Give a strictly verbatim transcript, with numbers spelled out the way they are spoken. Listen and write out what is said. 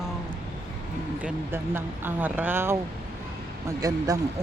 Ang ganda ng araw. Magandang.